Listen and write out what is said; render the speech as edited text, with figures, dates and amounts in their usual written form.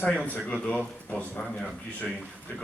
Zachęcającego do poznania bliżej tego.